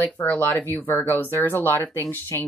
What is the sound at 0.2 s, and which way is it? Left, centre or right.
Speech, left.